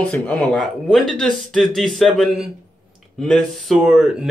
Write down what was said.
I'm a lot. When did these seven Mysore